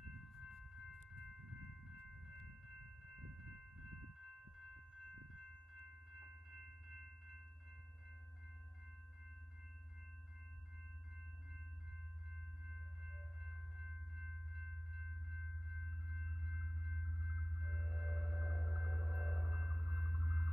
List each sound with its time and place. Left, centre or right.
0.5 s a sound: centre
6.1 s train: centre
12.6 s music: centre